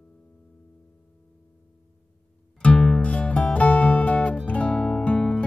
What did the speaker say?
(no speech)